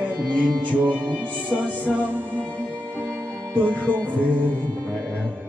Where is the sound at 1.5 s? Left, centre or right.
Right.